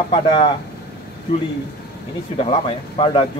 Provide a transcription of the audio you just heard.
Pada Juli, ini sudah lama ya, pada